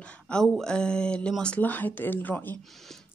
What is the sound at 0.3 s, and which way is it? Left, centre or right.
Speech, centre.